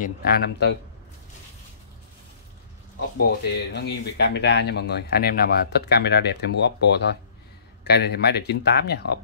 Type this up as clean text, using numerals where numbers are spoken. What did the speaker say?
A54. Oppo thì nó nghiêng về camera nha mọi người. Anh em nào mà thích camera đẹp thì mua Oppo thôi. Cây này thì máy đẹp 98 nha.